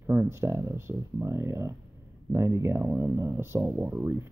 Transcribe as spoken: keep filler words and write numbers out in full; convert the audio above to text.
Current status of my uh, ninety gallon uh, saltwater reef.